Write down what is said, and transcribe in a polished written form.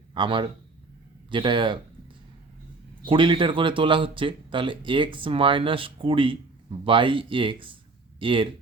আমার যেটা 20 লিটার করে তোলা হচ্ছে, তাহলে x minus 20 by x এর।